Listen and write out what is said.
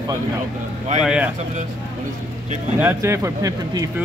Fucking hell. Why yeah. Some of this? What is it? That's it for Pimpin' P Food.